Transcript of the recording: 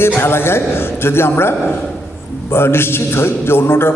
ফেলা যায় যদি আমরা নিশ্চিত হই যে অন্যটার।